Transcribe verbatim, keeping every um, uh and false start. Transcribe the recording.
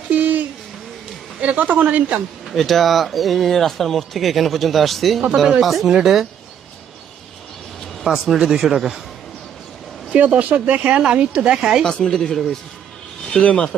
কি এটা কতক্ষণের ইনকাম? এটা এই রাস্তার মোড় থেকে এখানে পর্যন্ত আসছি, ধরেন কত টাকা হয়েছে? পাঁচ মিনিটে, পাঁচ মিনিটে দুইশো টাকা। প্রিয় দর্শক দেখেন, আমি একটু দেখাই। পাঁচ মিনিটে দুইশো টাকা হয়েছে শুধু ওই মাথা।